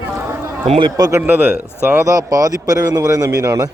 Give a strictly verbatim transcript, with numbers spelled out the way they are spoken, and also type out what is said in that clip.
നമ്മളിപ്പോൾ കണ്ടത് സാധാ പാതിപ്പരവ് എന്ന് പറയുന്ന മീനാണ്.